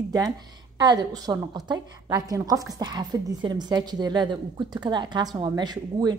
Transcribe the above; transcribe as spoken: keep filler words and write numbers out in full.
Ciidan aaday usoo noqotay, laakiin qof kasta xaafadiisana masaajid ay leedahay uu ku tukadaa. Kaasna waa meesha ugu weyn.